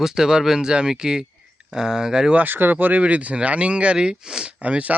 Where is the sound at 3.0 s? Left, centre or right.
Right; by 4.5 s centre.